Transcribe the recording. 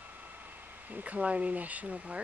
In Killarney National Park.